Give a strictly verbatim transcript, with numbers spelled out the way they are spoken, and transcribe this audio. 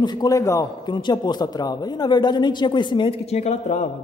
Não ficou legal, porque eu não tinha posto a trava. E na verdade eu nem tinha conhecimento que tinha aquela trava.